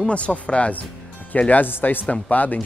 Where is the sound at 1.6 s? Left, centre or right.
Left.